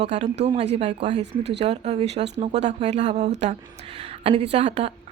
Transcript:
कारण तू माझी बायको आहेस. मी तुझ्यावर अविश्वास नको दाखवायला हवा होता. आणि तिचा.